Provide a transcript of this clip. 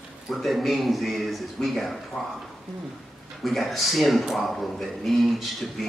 What that means is we got a problem. We got a sin problem that needs to be.